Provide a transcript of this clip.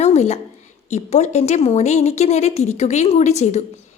ഇപ്പോൾ എന്റെ മോനെ എനിക്ക് നേരെ തിരിക്കുകയും കൂടി ചെയ്തു.